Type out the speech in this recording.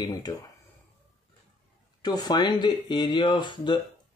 To find the area of the